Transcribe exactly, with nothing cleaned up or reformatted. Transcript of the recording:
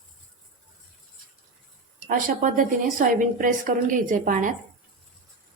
अशा पद्धतीने soybean press करून घ्यायचं आहे पाण्यात.